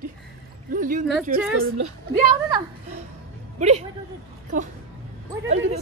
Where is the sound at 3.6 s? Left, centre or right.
Right.